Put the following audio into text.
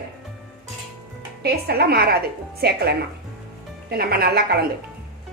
Taste எல்லாம் மாறாது சேர்க்கலைன்னா. இது நம்ம நல்லா கலந்து.